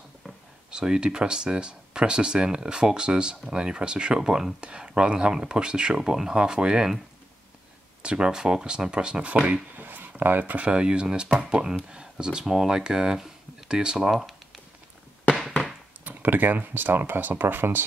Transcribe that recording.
So you depress this, press this in, it focuses, and then you press the shutter button. Rather than having to push the shutter button halfway in to grab focus and then pressing it fully, I prefer using this back button as it's more like a DSLR. But again, it's down to personal preference.